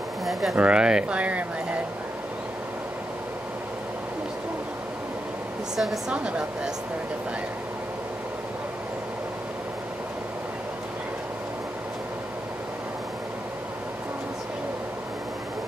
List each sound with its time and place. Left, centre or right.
0.2 s speech: centre
0.6 s speech: centre
5.8 s speech: centre
6.1 s speech: centre